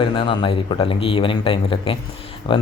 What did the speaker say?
വരുന്നത് നന്നായിരിക്കട്ടെ, അല്ലെങ്കിൽ ഈവനിങ് ടൈമിലൊക്കെ. അപ്പോൾ.